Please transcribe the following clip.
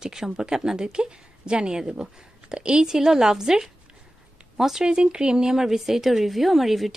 সম্পর্কে আপনাদেরকে জানিয়ে দেব। তো এই ছিল লাভসের ময়শ্চারাইজিং ক্রিম নিয়ে আমার বিস্তারিত রিভিউ। আমার রিভিউটি।